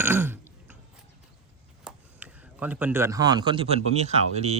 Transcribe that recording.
คนที่เพิ่นเดือดร้อน คนที่เพิ่นบ่มีข้าวอีหลี